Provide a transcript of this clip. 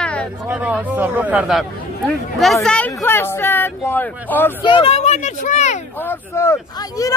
Can't answer. Look at them. The same question. Answer. You don't want the truth. Answer. You